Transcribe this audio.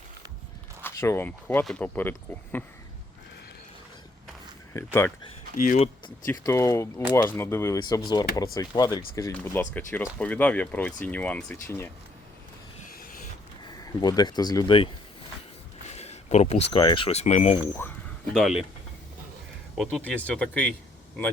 Що вам, хватить попередку? Так. І от ті, хто уважно дивились обзор про цей квадрик, скажіть, будь ласка, чи розповідав я про ці нюанси, чи ні? Бо дехто з людей пропускає щось мимо вух. Далі. Отут є отакий.